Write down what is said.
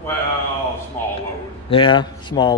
Well, small load. Yeah, small.